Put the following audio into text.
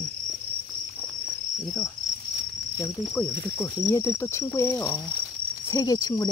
여기도 있고 여기도 있고 얘들도 친구예요. 세 개 친구네.